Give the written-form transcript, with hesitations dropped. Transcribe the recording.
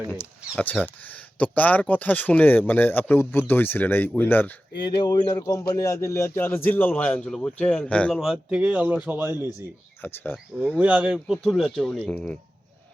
আচ্ছা, তো কার কথা শুনে মানে আপনি উদ্বুদ্ধ হয়েছিলেন এই উইনার? এই যে উইনার কোম্পানি আজ লিয়াচ্ছে, আগে জিল্লাল ভাই আনছিল, বুঝছেন? জিল্লাল ভাইয়ের থেকে আমরা সবাই লিছি। আচ্ছা। উনি আগে প্রথম লিয়াচ্ছে উনি। হুম।